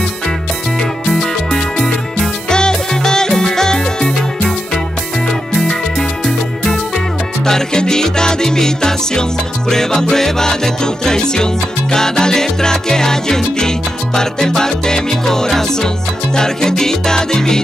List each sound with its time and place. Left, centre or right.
1.0 s music: centre
5.6 s music: centre